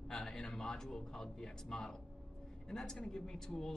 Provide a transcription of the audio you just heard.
in a module called VXModel. And that's going to give me tools